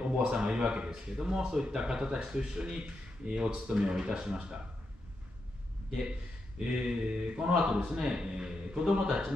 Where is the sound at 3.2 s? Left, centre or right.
Right.